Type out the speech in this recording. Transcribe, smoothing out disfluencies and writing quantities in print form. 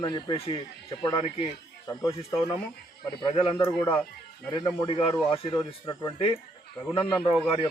అని చెప్పేసి చెప్పడానికి సంతోషిస్తూ ఉన్నాము. మరి ప్రజలందరూ కూడా నరేంద్ర మోడీ గారు ఆశీర్వదిస్తున్నటువంటి రఘునందన్ రావు గారి.